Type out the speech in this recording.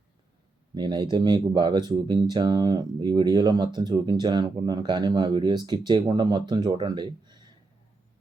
నేనైతే మీకు బాగా ఈ వీడియోలో మొత్తం చూపించాను అనుకున్నాను, కానీ మా వీడియో స్కిప్ చేయకుండా మొత్తం చూడండి.